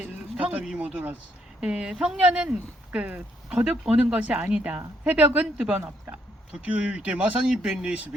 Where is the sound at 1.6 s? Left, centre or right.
Centre.